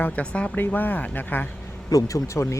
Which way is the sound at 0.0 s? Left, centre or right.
Centre.